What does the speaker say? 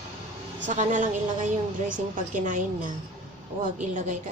Saka na lang ilagay yung dressing pag kinain na. Huwag ilagay.